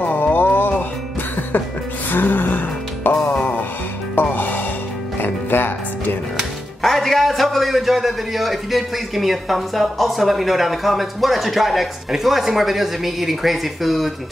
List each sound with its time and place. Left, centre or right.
0.0 s music: left
2.0 s music: left
6.8 s a man's voice: centre